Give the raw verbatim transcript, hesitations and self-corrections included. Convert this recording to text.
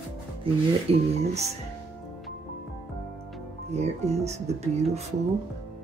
There is, there is the beautiful.